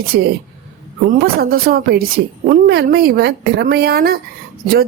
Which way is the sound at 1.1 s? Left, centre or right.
Right.